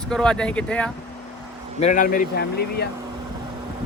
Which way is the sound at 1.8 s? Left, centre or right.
Left.